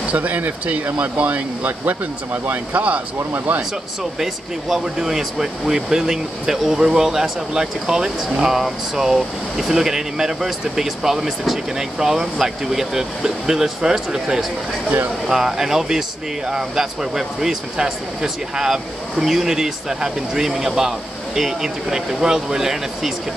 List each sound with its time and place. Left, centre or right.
0.1 s speech: right
4.2 s speech: centre